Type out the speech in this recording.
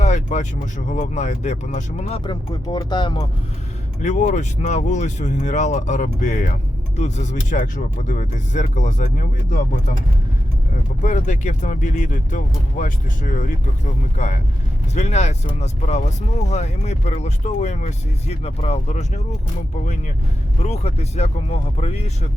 Бачимо, що головна йде по нашому напрямку, і повертаємо ліворуч на вулицю генерала Арабея. Тут зазвичай, якщо ви подивитесь в зеркало заднього виду або там попереду, які автомобілі їдуть, то ви побачите, що його рідко хто вмикає. Звільняється у нас права смуга, і ми перелаштовуємось, і згідно правил дорожнього руху ми повинні рухатись якомога правіше.